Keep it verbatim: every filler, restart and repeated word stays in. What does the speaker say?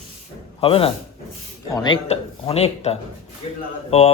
হবে না? অনেকটা অনেকটা। ও।